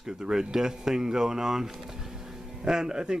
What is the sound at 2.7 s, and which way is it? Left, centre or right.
Speech, right.